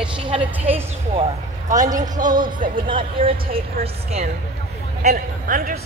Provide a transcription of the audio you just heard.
She had a taste for finding clothes that would not irritate her skin and understood.